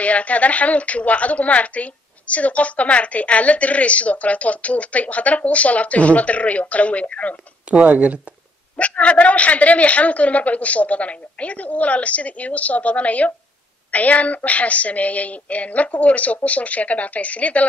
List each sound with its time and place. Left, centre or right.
0.0 s a woman's voice: left
7.7 s speech: right
8.7 s a woman's voice: left